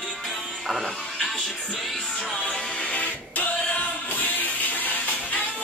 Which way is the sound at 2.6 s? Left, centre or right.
Left.